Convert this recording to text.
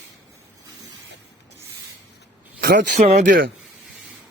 Kaç sen hadi.